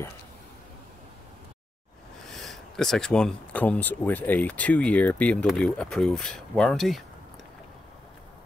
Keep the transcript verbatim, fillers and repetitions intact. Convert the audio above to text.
This X one comes with a two-year B M W approved warranty.